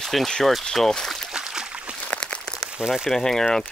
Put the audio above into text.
Just in shorts, so we're not going to hang around.